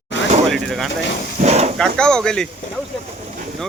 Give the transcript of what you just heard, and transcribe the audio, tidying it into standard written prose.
क्वालिटीचा कांदा आहे. काका, भाव गेली?